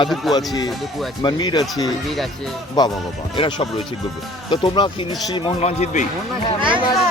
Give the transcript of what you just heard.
সাধুকু আছে, মনবীর আছে, মনবীর আছে। বাবা বাবা, এরা সব রয়েছে। তো তোমরা কি নিশ্চয়ই মোহনবাগান জিতবেই?